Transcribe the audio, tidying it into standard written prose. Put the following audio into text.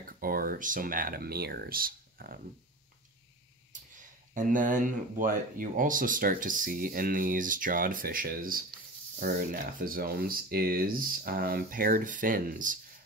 Or somatomeres. And then what you also start to see in these jawed fishes, or gnathostomes, is paired fins.